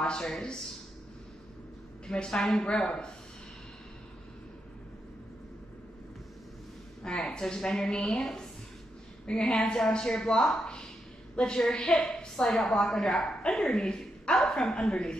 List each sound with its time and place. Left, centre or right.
0.0 s speech: centre
2.0 s speech: centre
7.0 s speech: centre
9.2 s speech: centre
11.3 s speech: centre